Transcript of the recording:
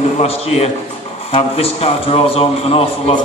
Of last year, this car draws on an awful lot.